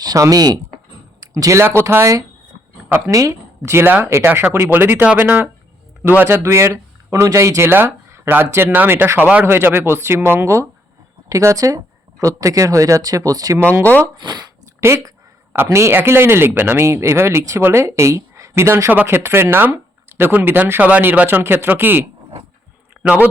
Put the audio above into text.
স্বামী। জেলা কোথায়? আপনি জেলা এটা আশা করি বলে দিতে হবে না, 2002-এর অনুযায়ী জেলা, রাজ্যের নাম এটা সবার হয়ে যাবে পশ্চিমবঙ্গ, ঠিক আছে, প্রত্যেকের হয়ে যাচ্ছে পশ্চিমবঙ্গ। ঠিক, আপনি একই লাইনে লিখবেন, আমি এইভাবে লিখছি বলে। এই বিধানসভা ক্ষেত্রের নাম দেখুন, বিধানসভা নির্বাচন ক্ষেত্র কি? নব।